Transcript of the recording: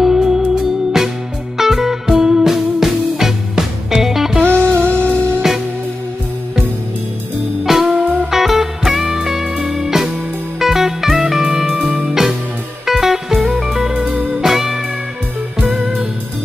(no speech)